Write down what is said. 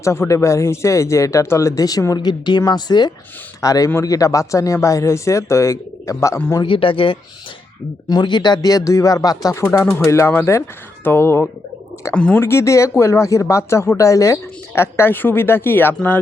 বাচ্চা ফুটে বের হয়েছে। এই যে এটার তলে দেশি মুরগির ডিম আছে, আর এই মুরগিটা বাচ্চা নিয়ে বাইর হয়েছে। তো এই মুরগিটা দিয়ে দুইবার বাচ্চা ফুটানো হইলো আমাদের। তো মুরগি দিয়ে কোয়েল পাখির বাচ্চা ফুটাইলে একটাই সুবিধা কি, আপনার।